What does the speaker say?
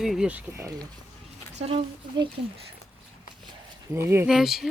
Віршики там є. Зараз викинеш. Не викинеш.